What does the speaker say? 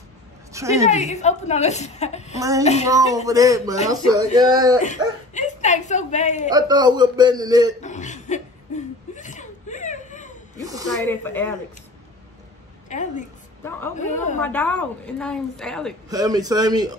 Today it's open on the side. Man, you wrong for that, man. I said, yeah. It stinks so bad. I thought we were better than that. You can say that for Alex. Alex. Don't open up my dog. His name is Alex. Hey, me, Sammy.